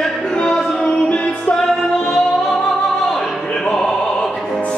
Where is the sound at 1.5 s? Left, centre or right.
Centre.